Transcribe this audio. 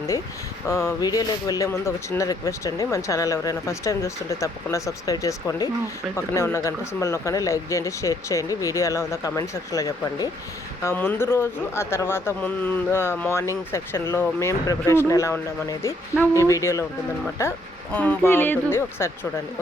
వీడియోలోకి వెళ్ళే ముందు ఒక చిన్న రిక్వెస్ట్ అండి. మన ఛానల్ ఎవరైనా ఫస్ట్ టైం చూస్తుంటే తప్పకుండా సబ్స్క్రైబ్ చేసుకోండి. పక్కనే ఉన్న గంట సింబల్ నొక్కండి, లైక్ చేయండి, షేర్ చేయండి. వీడియో ఎలా ఉందో కమెంట్ సెక్షన్లో చెప్పండి. ముందు రోజు, ఆ తర్వాత ముందు మార్నింగ్ సెక్షన్లో మేము ప్రిపరేషన్ ఎలా ఉన్నామనేది ఈ వీడియోలో ఉంటుందన్నమాట. బాగుంటుంది, ఒకసారి చూడండి.